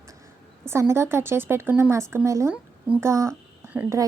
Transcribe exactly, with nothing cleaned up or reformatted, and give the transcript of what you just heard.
సన్నగా కట్ చేసి పెట్టుకున్న మస్క్ మెలూన్ ఇంకా డ్రై.